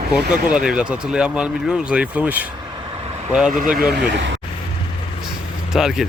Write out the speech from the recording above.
Korkak olan evlat, hatırlayan var mı bilmiyorum, zayıflamış. Bayağıdır da görmüyorduk. Terk edin.